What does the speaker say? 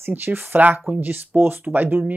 Sentir fraco, indisposto, vai dormir.